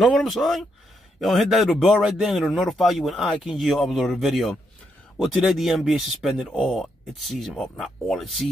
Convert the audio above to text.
Know what I'm saying? You know, hit that little bell right there and it'll notify you when I, King Gio, upload a video. Well, today the NBA suspended all its season. Well, not all its season.